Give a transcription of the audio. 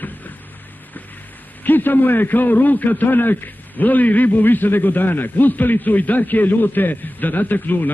Kita mu je kao ruka tanak, voli ribu više nego danak. Uspeli su i dahije ljute da nataknu na